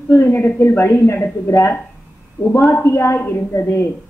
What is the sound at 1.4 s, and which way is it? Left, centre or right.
A woman's voice, left.